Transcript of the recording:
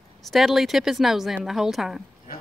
Steadily tip his nose in the whole time.